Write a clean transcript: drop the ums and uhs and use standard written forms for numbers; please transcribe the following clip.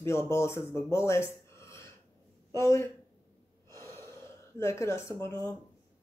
Bila bolesna zbog bolest. Ali nekada sam ono.